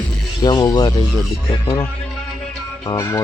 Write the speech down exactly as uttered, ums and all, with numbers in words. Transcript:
કેમ ઊભા રહી ગયો દીકરો કરો. હા.